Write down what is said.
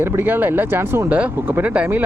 കയറി പിടിക്കാനുള്ള എല്ലാ ചാൻസും ഉണ്ട്. ഹുക്കപ്പിന്റെ ടൈമിൽ.